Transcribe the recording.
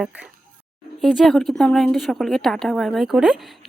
এই যে এখন কিন্তু আমরা কিন্তু সকলকে tata bye bye করে।